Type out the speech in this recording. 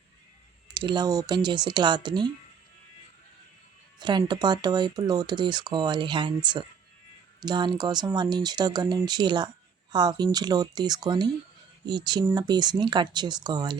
ఇలా ఓపెన్ చేసి క్లాత్ని ఫ్రంట్ పార్ట్ వైపు లోతు తీసుకోవాలి హ్యాండ్స్. దానికోసం 1 ఇంచ్ దగ్గర నుంచి ఇలా హాఫ్ ఇంచ్ లోతు తీసుకొని ఈ చిన్న పీస్ని కట్ చేసుకోవాలి.